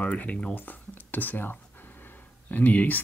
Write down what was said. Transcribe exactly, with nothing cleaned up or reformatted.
Road heading north to south. In the east,